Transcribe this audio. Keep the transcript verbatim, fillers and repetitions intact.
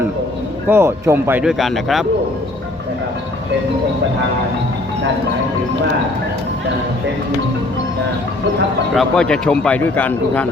ก็ชมไปด้วยกันนะครับ นะครับเป็นองค์ประธานนั่นหมายถึงว่า จะเป็น พุทธ เราก็จะชมไปด้วยกันทุกท่าน